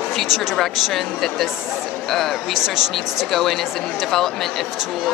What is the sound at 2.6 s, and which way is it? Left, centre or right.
Speech, centre.